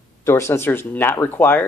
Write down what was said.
Door sensors not required.